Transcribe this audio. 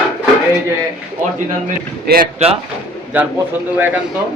এই যে অরিজিনাল এই একটা, যার পছন্দ একান্ত।